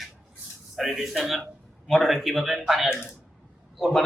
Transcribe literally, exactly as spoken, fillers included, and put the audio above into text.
Sir, এটা হচ্ছে আমার মোটরে কিভাবে পানি আসবে। মানে।